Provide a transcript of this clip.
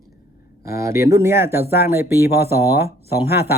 เหรียญรุ่นนี้จัดสร้างในปีพศ